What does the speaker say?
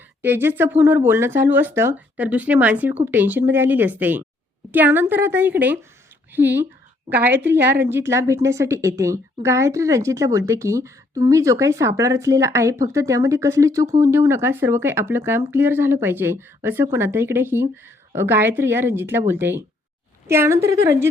तेजसचं फोनवर बोलणं चालू असतं, तर दुसरे मानसी खूप टेन्शनमध्ये आलेली असते. त्यानंतर आता इकडे ही गायत्री या रणजितला भेटण्यासाठी येते. गायत्री रणजितला बोलते की तुम्ही जो काही सापळा रचलेला आहे, फक्त त्यामध्ये कसली चूक होऊन देऊ नका, सर्व काही आपलं काम क्लिअर झालं पाहिजे, असं पण आता इकडे ही गायत्री या रणजितला बोलते. त्यानंतर आता रणजित.